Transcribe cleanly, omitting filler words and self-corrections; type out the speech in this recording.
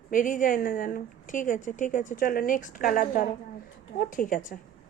বেরিয়ে যায় না জানো। ঠিক আছে, ঠিক আছে, চলো নেক্সট কালার ধরো। ও ঠিক আছে।